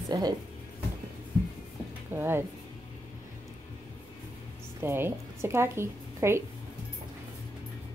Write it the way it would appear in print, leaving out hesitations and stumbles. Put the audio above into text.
Sit. Good. Stay. Sakaki, crate.